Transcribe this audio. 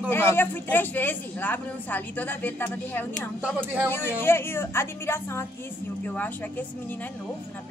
É, eu fui três vezes lá, Bruno Sali, toda vez ele tava de reunião. Tava de reunião. E a admiração aqui, sim, o que eu acho é que esse menino é novo, na